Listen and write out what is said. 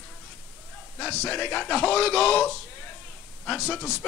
That say they got the Holy Ghost. And Sister